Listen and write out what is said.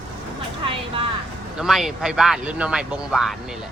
ไม้ไผ่บ้าน หน่อไม้ไผ่บ้านหรือหน่อไม้บงหวานนี่แหละ